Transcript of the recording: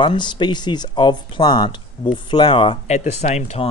One species of plant will flower at the same time.